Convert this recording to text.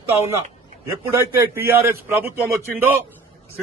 ఉన్నా, ఎప్పుడైతే టీఆర్ఎస్ ప్రభుత్వం వచ్చిందో.